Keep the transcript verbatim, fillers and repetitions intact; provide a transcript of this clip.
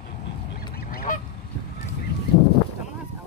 Someone has